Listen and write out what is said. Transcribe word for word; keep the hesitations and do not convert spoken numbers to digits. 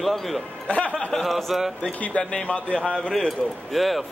Love me though. You know what I'm saying? They keep that name out there however it is though. Yeah.